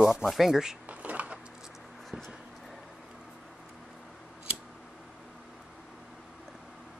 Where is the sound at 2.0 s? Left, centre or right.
Centre.